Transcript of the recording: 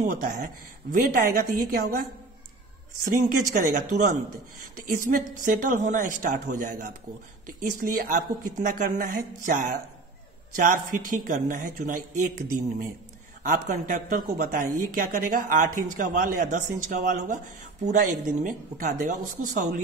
होता है, वेट आएगा तो ये क्या होगा, श्रिंकेज करेगा तुरंत, तो इसमें सेटल होना स्टार्ट हो जाएगा आपको। तो इसलिए आपको कितना करना है, 4 फीट ही करना है चुनाई एक दिन में। आप कंट्रैक्टर को बताएं ये क्या करेगा, 8 इंच का वाल या 10 इंच का वाल होगा, पूरा एक दिन में उठा देगा, उसको सहूलियत।